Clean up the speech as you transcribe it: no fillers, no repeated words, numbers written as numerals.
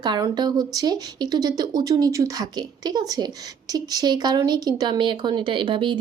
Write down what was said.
কারণটা হচ্ছে একটু যাতে উঁচু নিচু থাকে, ঠিক আছে? ঠিক সেই কারণেই কিন্তু আমি এখন এটা এভাবেই।